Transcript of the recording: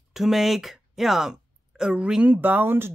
To make, yeah, a ring-bound